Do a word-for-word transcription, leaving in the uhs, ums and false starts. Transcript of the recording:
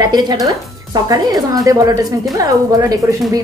ରାତିରେ ଛାଡ଼ିଦେବା, ସକାଳେ ସମସ୍ତେ ଭଲ ଡ୍ରେସ୍ ପିନ୍ଧିଥିବା ଆଉ ଭଲ ଡେକୋରେସନ୍ ବି।